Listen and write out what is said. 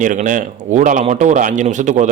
இருக்குன்னு. ஊடால மட்டும் ஒரு 5 நிமிஷத்துக்கு ஒரு.